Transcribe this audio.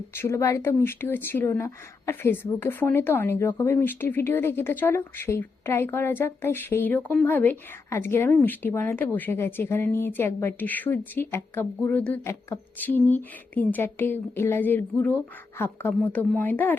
ছিল, বাড়িতে মিষ্টিও ছিল না। আর ফেসবুকে ফোনে তো অনেক রকমের মিষ্টির ভিডিও দেখি, তো চলো সেই ট্রাই করা যাক। তাই সেই রকমভাবে আজকের আমি মিষ্টি বানাতে বসে গেছি। এখানে নিয়েছি এক বাটি সুজি, 1 কাপ গুঁড়ো দুধ, 1 কাপ চিনি, 3-4টে এলাচের গুঁড়ো, হাফ কাপ মতো ময়দা আর